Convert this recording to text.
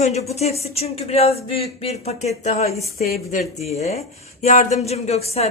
Önce bu tepsi çünkü biraz büyük, bir paket daha isteyebilir diye. Yardımcım Göksel.